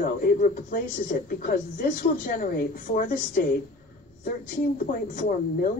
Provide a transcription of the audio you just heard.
It replaces it because this will generate for the state $13.4 million.